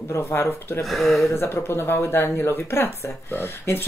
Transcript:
Browarów, które zaproponowały Danielowi pracę. Tak. Więc